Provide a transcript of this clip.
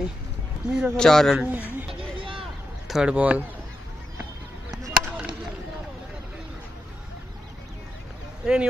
4 run. Third ball.